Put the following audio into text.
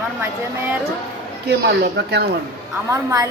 আমার মাঝে মেয়েরও। কে মারলো আপনার, কেন মারলো? আমার মায়ের।